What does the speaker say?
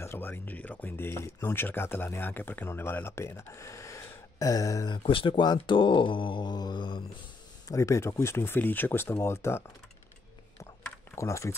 Da trovare in giro, quindi non cercatela neanche perché non ne vale la pena. Questo è quanto, ripeto, acquisto infelice questa volta con la frizione.